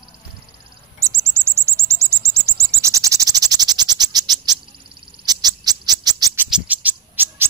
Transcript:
(no speech)